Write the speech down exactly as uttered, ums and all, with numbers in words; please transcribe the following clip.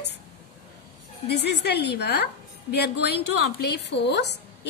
This is the lever. We are going to apply force.